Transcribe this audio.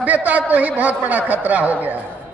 सभ्यता को ही बहुत बड़ा खतरा हो गया है।